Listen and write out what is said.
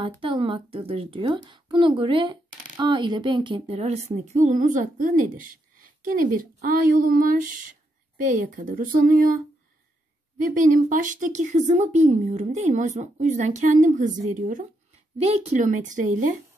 Saatte almaktadır diyor. Buna göre A ile B kentleri arasındaki yolun uzaklığı nedir? Gene bir A yolum var. B'ye kadar uzanıyor. Ve benim baştaki hızımı bilmiyorum, değil mi? O yüzden kendim hız veriyorum. V kilometre ile.